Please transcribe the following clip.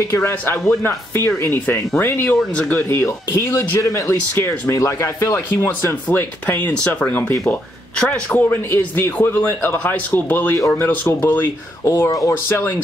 Kick your ass. I would not fear anything. Randy Orton's a good heel. He legitimately scares me. Like, I feel like he wants to inflict pain and suffering on people. Trash Corbin is the equivalent of a high school bully or a middle school bully or selling